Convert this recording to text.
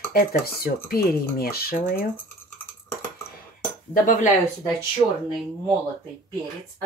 Это все перемешиваю. Добавляю сюда черный молотый перец.